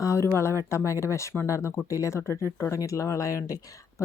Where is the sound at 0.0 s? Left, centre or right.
Left.